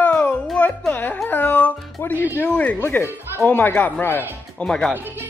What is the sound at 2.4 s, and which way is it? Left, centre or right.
Speech, centre.